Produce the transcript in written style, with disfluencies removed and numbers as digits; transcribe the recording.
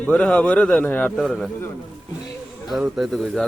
বরে হ্যাঁ বরে দেন, হ্যাঁ, আটতে পারে না। তাই তো কই।